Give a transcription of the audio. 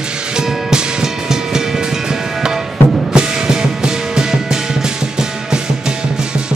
(no speech)